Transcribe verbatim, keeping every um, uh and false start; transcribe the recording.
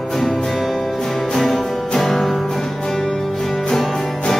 (no speech)